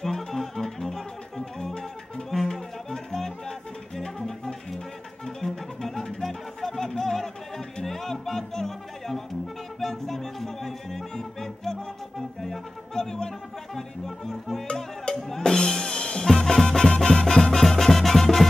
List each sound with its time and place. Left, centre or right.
0.0 s music: centre
5.2 s music: centre
15.4 s music: left